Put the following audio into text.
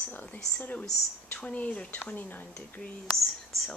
So they said it was 28 or 29 degrees.